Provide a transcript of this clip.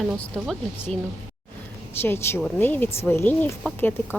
В одну ціну. Чай чорний від своєї лінії в пакетиках.